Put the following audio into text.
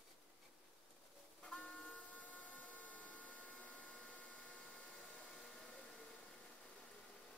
(no speech)